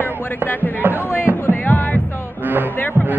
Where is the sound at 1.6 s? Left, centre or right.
Left.